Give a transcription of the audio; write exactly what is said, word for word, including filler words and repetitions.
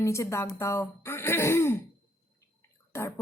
নিচে দাগ দাও। তারপর।